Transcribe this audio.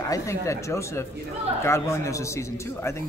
I think that Joseph, God willing, there's a season 2. I think